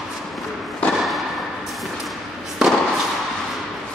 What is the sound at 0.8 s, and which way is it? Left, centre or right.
Thump, left.